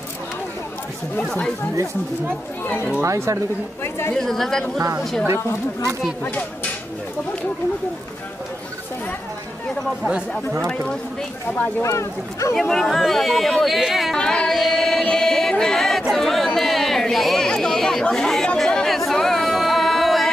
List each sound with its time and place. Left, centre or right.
2.6 s speech: left
3.0 s speech: right
4.1 s speech: centre
11.8 s speech: left
12.5 s speech: centre
14.1 s music: centre
16.1 s chatter: centre